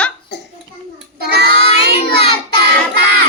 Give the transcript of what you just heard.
3 વત્તા 5.